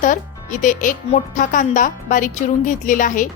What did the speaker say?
तर इथे एक मोठा कांदा बारीक चिरून घेतलेला आहे.